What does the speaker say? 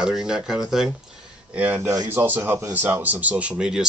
Gathering, that kind of thing. And he's also helping us out with some social media.